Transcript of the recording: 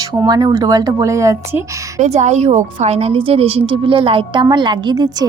সমানে উল্টোপাল্টা বলে যাচ্ছি। যাই হোক, ফাইনালি যে ড্রেসিং টেবিলের লাইটটা আমার লাগিয়ে দিচ্ছে,